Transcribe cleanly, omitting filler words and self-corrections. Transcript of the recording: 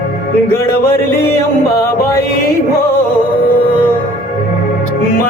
गडवरली अंबाबाई हो.